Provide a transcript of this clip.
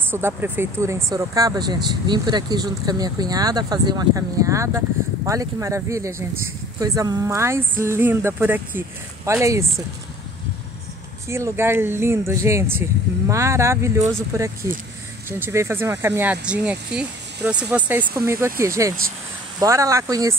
Da prefeitura em Sorocaba, gente. Vim por aqui junto com a minha cunhada fazer uma caminhada. Olha que maravilha, gente. Coisa mais linda por aqui. Olha isso. Que lugar lindo, gente. Maravilhoso por aqui. A gente veio fazer uma caminhadinha aqui. Trouxe vocês comigo aqui, gente. Bora lá conhecer.